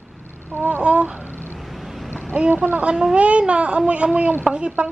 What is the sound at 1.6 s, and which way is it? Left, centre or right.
Vehicle, centre.